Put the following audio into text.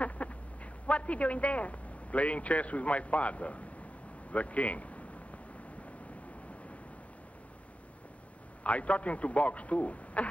What's he doing there? Playing chess with my father, the king. I taught him to box, too.